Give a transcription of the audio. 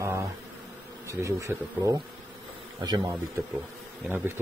A čili, že už je teplo a že má být teplo. Jinak bych to